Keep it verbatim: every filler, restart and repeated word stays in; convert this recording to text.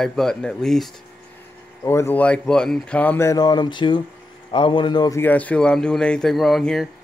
Button at least, or the like button. Comment on them too. I want to know if you guys feel I'm doing anything wrong here.